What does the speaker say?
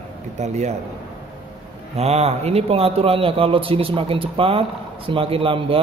Kita lihat. Nah, ini pengaturannya. Kalau sini semakin cepat, semakin lambat.